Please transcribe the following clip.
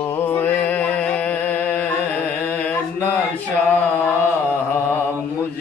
नशा।